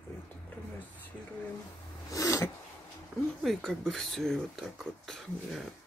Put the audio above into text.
Это промассируем. Ну и как бы все, и вот так вот для.